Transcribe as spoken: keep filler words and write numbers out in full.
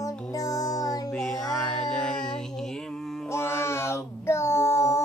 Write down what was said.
Maghdubi alaihim waladdallin.